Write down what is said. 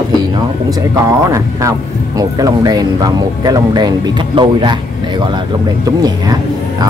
Thì nó cũng sẽ có nè, thấy không? Một cái lông đèn và một cái lông đèn bị cắt đôi ra để gọi là lông đèn chống nhẹ. Đó.